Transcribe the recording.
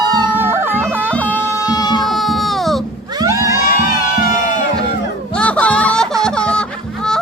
โอ้โห